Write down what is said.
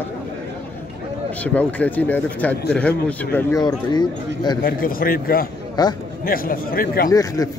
37,000 تاع الدرهم و740,000. مركز خريبكة. ها؟ نخلف خريبكة. نخلف.